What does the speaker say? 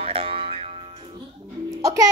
Okay.